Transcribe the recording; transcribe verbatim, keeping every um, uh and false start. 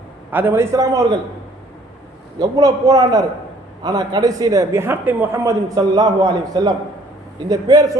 ஆதம் அலைஹிஸ்ஸலாம் அவர்கள் எவ்வளோ போராடினார். ஆனால் கடைசியில் பிஹக்கி முஹம்மதின் ஸல்லல்லாஹு அலைஹி வஸல்லம் இந்த பேர்.